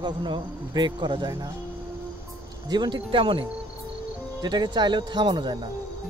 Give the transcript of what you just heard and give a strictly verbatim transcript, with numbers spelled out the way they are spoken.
কখনো ব্রেক করা যায় না। জীবন ঠিক তেমনই, যেটাকে চাইলেও থামানো যায় না।